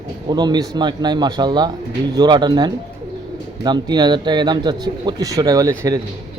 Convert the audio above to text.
কোনো মিসমার্ক নাই মাশাল্লাহ। দুই জোড়াটা নেন, দাম 3000 টাকা দাম চাচ্ছি, 2500 টাকা হলে ছেড়ে দিব।